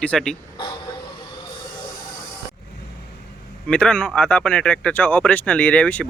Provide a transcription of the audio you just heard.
साठी. मित्रांनो, आता आपण या ट्रॅक्टरच्या ऑपरेशनल एरियाविषयी.